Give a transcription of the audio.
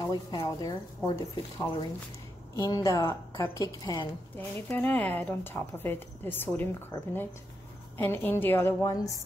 Powder or the food coloring in the cupcake pan. Then you're gonna add on top of it the sodium carbonate, and in the other ones.